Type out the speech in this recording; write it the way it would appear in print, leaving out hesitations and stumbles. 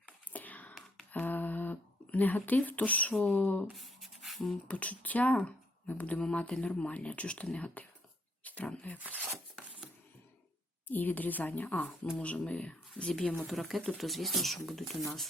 Негатив, то що почуття ми будемо мати нормальні. А чого ж то негатив? Странно якось. І відрізання. А, ну може, ми зіб'ємо ту ракету, то звісно, що будуть у нас.